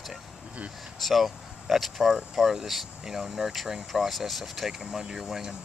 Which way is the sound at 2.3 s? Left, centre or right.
Centre.